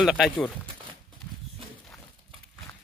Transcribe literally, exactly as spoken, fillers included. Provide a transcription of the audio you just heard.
Qaytaver.